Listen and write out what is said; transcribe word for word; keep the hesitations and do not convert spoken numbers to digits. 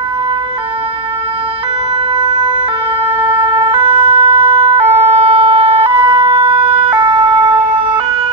(no speech)